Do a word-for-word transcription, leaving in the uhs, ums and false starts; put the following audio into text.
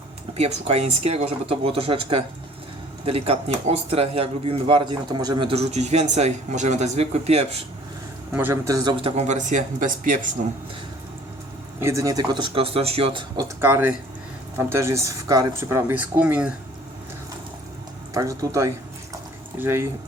Pieprzu kajeńskiego, żeby to było troszeczkę delikatnie ostre. Jak lubimy bardziej, no to możemy dorzucić więcej. Możemy dać zwykły pieprz. Możemy też zrobić taką wersję bezpieprzną. Jedynie tylko troszkę ostrości od, od curry. Tam też jest w curry przyprawa, jest kumin. Także tutaj, jeżeli